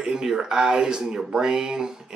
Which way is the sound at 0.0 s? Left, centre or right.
Centre.